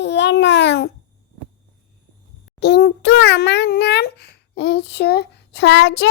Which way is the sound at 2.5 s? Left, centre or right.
Left.